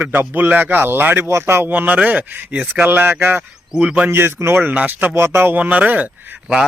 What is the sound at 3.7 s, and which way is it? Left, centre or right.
Speech, right.